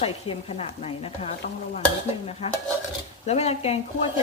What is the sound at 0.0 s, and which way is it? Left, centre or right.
Speech, left.